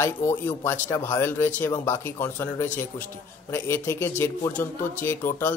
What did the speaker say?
I O U 5টা vowel রয়েছে এবং বাকি কনসোনেন্ট রয়েছে 21টি। মানে এ থেকে জেড পর্যন্ত যে টোটাল